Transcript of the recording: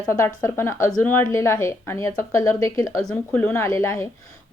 याचा दाटसरपणा अजून वाढलेला आहे आणि याचा कलर देखील अजून खुलून आलेला आहे.